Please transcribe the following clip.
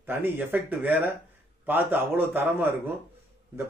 தனி எஃபெக்ட் வேற, பார்த்து அவ்வளோ தரமாக இருக்கும். இந்த